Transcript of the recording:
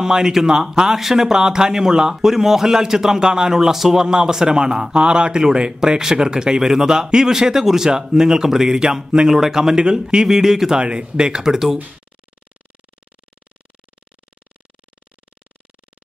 സമ്മാനിക്കുന്ന ആക്ഷന് പ്രാധാന്യമുള്ള ഒരു മോഹൻലാൽ ചിത്രം കാണാനുള്ള സുവർണാവസരമാണ് ആറാട്ടിലൂടെ പ്രേക്ഷകർക്ക് കൈവരുന്നത്. ഈ വിഷയത്തെക്കുറിച്ച് നിങ്ങൾക്കും പ്രതികരിക്കാം. നിങ്ങളുടെ കമന്റുകൾ ഈ വീഡിയോയ്ക്ക് താഴെ രേഖപ്പെടുത്തൂ.